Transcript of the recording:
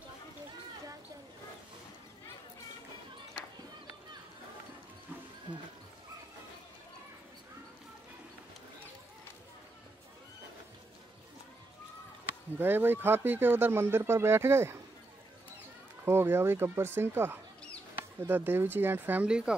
गए भाई खा पी के उधर मंदिर पर बैठ गए। हो गया भाई गब्बर सिंह का, इधर देवी जी एंड फैमिली का।